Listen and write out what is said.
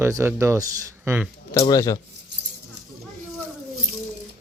6 6 10। তারপরে আসো।